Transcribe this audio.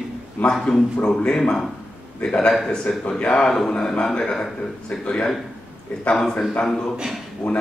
Más que un problema de carácter sectorial o una demanda de carácter sectorial, estamos enfrentando una